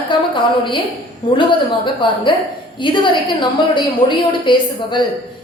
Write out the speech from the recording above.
மறக்காம காணொலியை முழுவதுமாக பாருங்க. இதுவரைக்கும் நம்மளுடைய மொழியோடு பேசுபவள்.